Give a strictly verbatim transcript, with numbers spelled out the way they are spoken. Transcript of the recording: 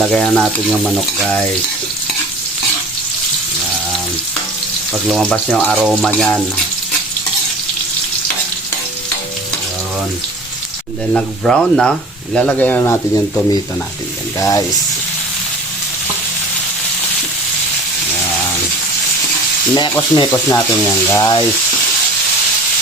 Lagay na natin yung manok, guys. Yan. Pag lumabas yung aroma niyan. Yan. And then nag-brown na, ilalagay na natin yung tomato natin yan, guys. Yan. Mekos-mekos natin yan, guys.